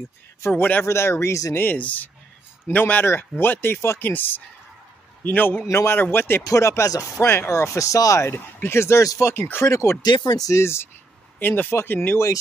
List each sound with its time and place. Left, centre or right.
0.4 s speech: left
0.8 s speech: left
1.6 s speech: centre
5.7 s speech: left
5.9 s speech: left
6.4 s speech: left
7.2 s speech: left
9.3 s speech: left
10.0 s speech: left
10.6 s speech: left